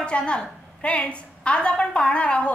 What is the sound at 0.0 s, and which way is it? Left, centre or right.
A woman's voice, centre.